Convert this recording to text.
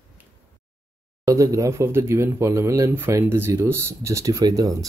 Draw the graph of the given polynomial and find the zeros. Justify the answer.